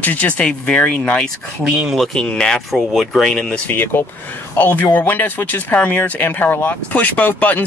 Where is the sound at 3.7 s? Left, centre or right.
Left.